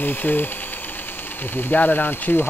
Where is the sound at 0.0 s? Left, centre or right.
Left.